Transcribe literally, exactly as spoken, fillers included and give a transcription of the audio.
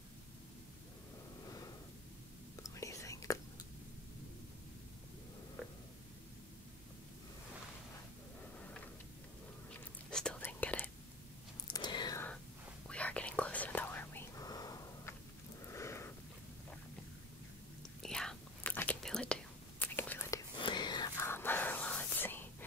What do you think? Still didn't get it. We are getting closer though, aren't we? Yeah, I can feel it too. I can feel it too. Um, well, let's see.